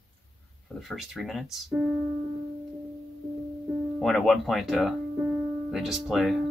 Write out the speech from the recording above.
For the first 3 minutes. When at one point they just play